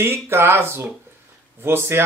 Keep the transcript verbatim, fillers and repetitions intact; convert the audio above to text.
Se caso você